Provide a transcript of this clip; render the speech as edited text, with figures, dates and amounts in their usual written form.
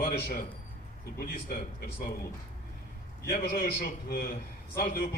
Товариша, футболіста Ярослава Мудрика. Я бажаю, щоб завжди ви.